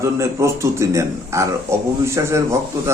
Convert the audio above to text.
জন্য প্রস্তুতি নেন। আর অপবিশ্বাসের ভক্ত।